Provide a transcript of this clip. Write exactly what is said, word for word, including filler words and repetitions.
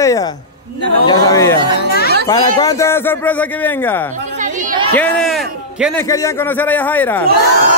Ella? No. Ya sabía. ¿Para cuánto es sorpresa que venga? ¿Quiénes, ¿Quiénes querían conocer a Yajaira?